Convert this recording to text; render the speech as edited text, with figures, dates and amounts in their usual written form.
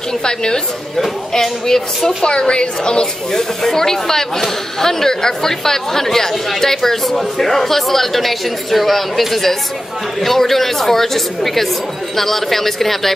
King 5 News, and we have so far raised almost 4,500, yeah, diapers, plus a lot of donations through businesses. And what we're doing this for is just because not a lot of families can have diapers.